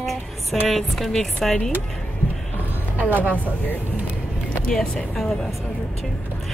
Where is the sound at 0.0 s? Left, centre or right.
Centre.